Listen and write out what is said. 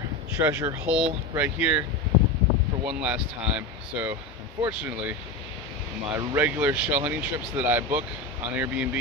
Treasure hole right here for one last time. So unfortunately, my regular shell hunting trips that I book on Airbnb.